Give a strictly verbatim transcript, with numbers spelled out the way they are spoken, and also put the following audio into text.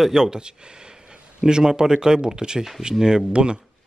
Ia uitați. Nici nu mai pare că ai burtă, ce-i? Ești nebună.